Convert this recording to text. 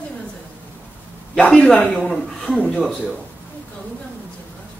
야비를 가는 경우는 아무 문제가 없어요. 그러니까 음양 문제인가?